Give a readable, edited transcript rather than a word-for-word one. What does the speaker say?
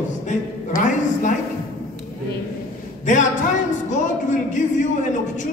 They rise like. There are times God will give you an opportunity.